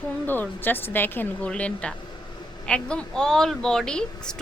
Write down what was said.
সুন্দর, জাস্ট দেখেন গোল্ডেনটা, একদম অল বডি।